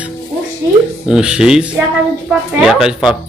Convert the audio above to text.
Um X. Um X. E a Casa de Papel. E a Casa de Papel.